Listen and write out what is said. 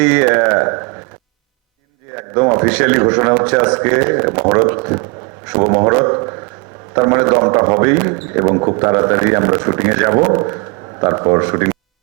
একদম অফিসিয়ালি ঘোষণা হচ্ছে আজকে মহরত, শুভ মহরত, তার মানে দমটা হবেই এবং খুব তাড়াতাড়ি আমরা শুটিংয়ে যাব। তারপর শুটিং।